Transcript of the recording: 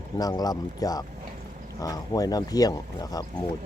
นางลำจาก ห้วยน้ำเที่ยงนะครับหมู่